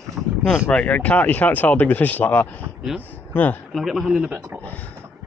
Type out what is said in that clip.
No, right, you can't tell how big the fish is like that. Yeah? No. Can I get my hand in the better spot there?